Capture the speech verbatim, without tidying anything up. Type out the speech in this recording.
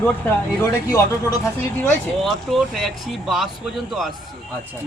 রোডটা, এই রোডে কি অটো টোটো ফ্যাসিলিটি রয়েছে? অটো, ট্যাক্সি, বাস পর্যন্ত আসছে। আচ্ছা।